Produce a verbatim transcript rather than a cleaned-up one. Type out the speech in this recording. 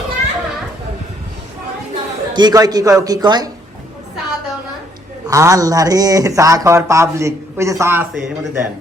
কি কয় কি কয় ও কি কয়? আল্লাহ রে, চা খাওয়ার পাবলিক। ওই যে চা আছে, এর মধ্যে দেন।